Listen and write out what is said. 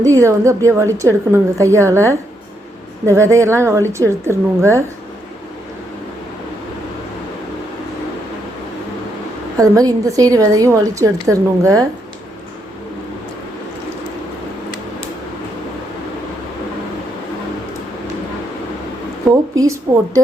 இதை வந்து அப்படியே வலிச்சு எடுக்கணுங்க கையால். இந்த விதையெல்லாம் வலிச்சு எடுத்துடணுங்க. அது மாதிரி இந்த சைடு விதையும் வலிச்சு எடுத்துடணுங்க. இப்போது பீஸ் போட்டு.